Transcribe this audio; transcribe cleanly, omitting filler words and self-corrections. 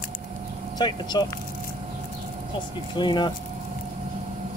Take the top off your cleaner.